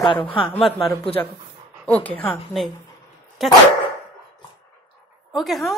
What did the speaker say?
मारो, हाँ मत मारो पूजा को। ओके हाँ नहीं क्या, ओके हाँ।